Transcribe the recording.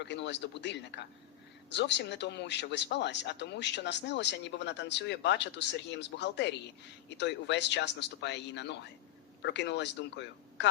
Прокинулась до будильника. Зовсім не тому, що виспалась, а тому, що наснилося, ніби вона танцює бачату з Сергієм з бухгалтерії, і той увесь час наступає їй на ноги. Прокинулась з думкою.